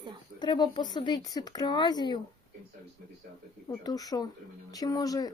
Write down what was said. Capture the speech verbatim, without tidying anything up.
Треба посадити ситкреазію. Оту що, чи може.